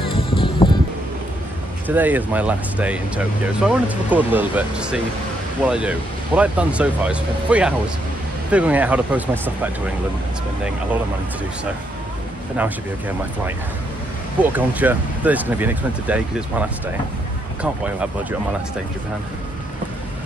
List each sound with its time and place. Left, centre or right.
0.0 s music: centre
1.9 s speech: centre
14.4 s speech: centre